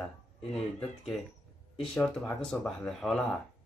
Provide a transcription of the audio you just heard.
Inay dadka isha horta maxaa kasoo baxday xoolaha.